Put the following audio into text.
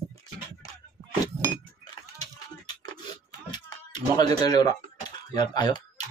मकै देख्दाखेरि एउटा याद आयो।